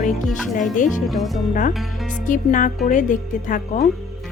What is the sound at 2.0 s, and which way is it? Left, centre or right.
Speech, left.